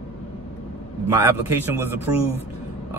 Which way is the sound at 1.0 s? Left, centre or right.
Centre.